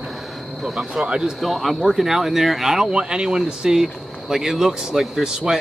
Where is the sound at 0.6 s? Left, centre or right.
Centre.